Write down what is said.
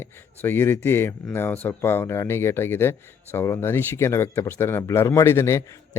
So ಈ ರೀತಿ ಸ್ವಲ್ಪ ಅವನ ಹಣೆಗೆ ಏಟಾಗಿದೆ. ಸೊ ಅವರೊಂದು ಅನಿಸಿಕೆಯನ್ನು ವ್ಯಕ್ತಪಡಿಸ್ತಾರೆ. ನಾನು ಬ್ಲರ್ ಮಾಡಿದ್ದೀನಿ.